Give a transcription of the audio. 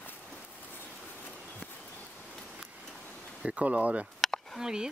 Che colore! Hai visto?